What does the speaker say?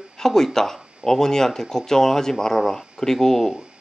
하고 있다. 어머니한테 걱정을 하지 말아라. 그리고